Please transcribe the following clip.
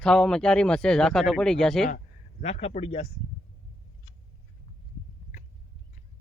ખાવામાં ચારીમાં છે, ઝાખા તો પડી ગયા છે. હા, ઝાખા પડી ગયા છે.